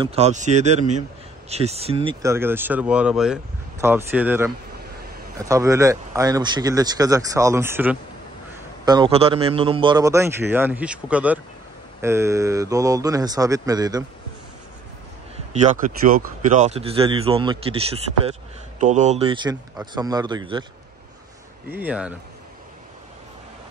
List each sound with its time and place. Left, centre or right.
0.0 s speech: right
2.2 s speech: centre
5.5 s speech: centre
15.5 s speech: right
21.6 s speech: centre